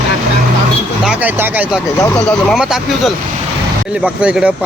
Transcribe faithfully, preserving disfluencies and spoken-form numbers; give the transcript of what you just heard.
ताक आहे, ताक आहे, ताक आहे. जाऊ, चल, जाऊ चल. मामा, ताक पिऊ चल. पहिले बघता इकडं.